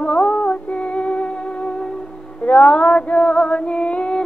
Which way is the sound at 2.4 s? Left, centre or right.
Left.